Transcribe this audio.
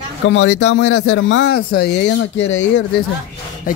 Como ahorita vamos a ir a hacer masa y ella no quiere ir, dice. Hay